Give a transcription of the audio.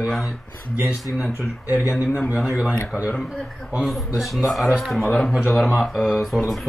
Yani gençliğimden, çocuk ergenliğimden bu yana yılan yakalıyorum. Onun dışında araştırmalarım, hocalarıma sorduğum.